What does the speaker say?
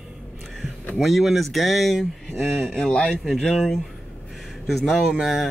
When you in this game and in life in general, just know, man,